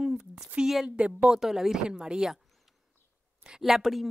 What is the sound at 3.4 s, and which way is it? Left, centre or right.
Speech, centre.